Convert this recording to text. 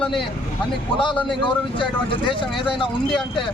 అన్ని కులాలని గౌరవించేటువంటి దేశం ఏదైనా ఉంది అంటే.